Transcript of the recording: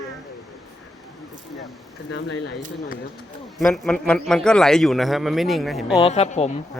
น้ำไหลๆสักหน่อยเนาะ มันก็ไหลอยู่นะฮะ มันไม่นิ่งนะเห็นไหม อ๋อครับผม